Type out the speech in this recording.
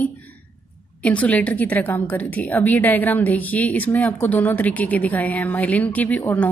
Insulator की तरह काम कर रही थी। अब ये डायग्राम देखिए, इसमें आपको दोनों तरीके के दिखाए हैं, माइलिन के भी और नॉन।